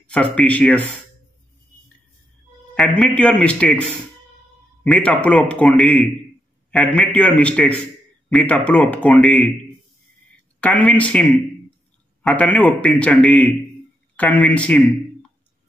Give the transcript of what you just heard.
Suspicious. Admit your mistakes. మీ తప్పులు ఒప్పుకోండి. Admit your mistakes. మీ తప్పులు ఒప్పుకోండి. Convince him. అతనిని ఒప్పించండి. Convince him.